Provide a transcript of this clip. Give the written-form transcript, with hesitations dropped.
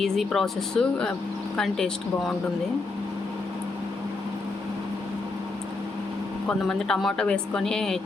Easy process కానీ taste బాగుంటుంది. కొంతమంది టమాటో వేసుకొని.